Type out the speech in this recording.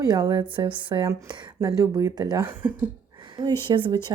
Але це все на любителя. Ну і ще, звичайно.